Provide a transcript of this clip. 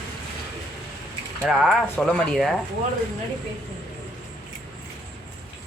என்னடா சொல்ல மாட்டேங்கிற? போடுறதுக்கு முன்னாடி பேசுங்க.